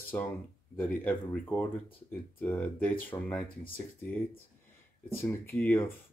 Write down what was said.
Song that he ever recorded. It dates from 1968. It's in the key of